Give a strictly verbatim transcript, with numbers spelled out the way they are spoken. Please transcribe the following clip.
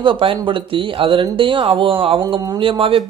பயன்படுத்தி அதை ரெண்டையும் அவங்க அவங்க மூலியமாவே.